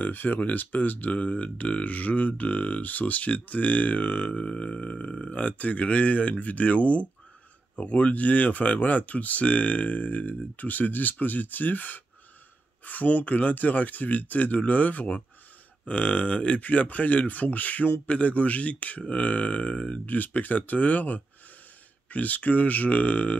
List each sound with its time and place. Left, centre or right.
0.0 s speech: left